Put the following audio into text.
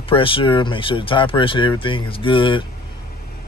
Pressure, make sure the tire pressure, everything is good.